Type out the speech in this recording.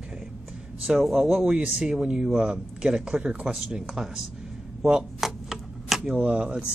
Okay, so what will you see when you get a Clicker question in class? Well, you'll let's